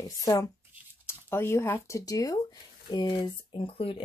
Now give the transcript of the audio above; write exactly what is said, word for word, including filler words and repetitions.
So all you have to do is include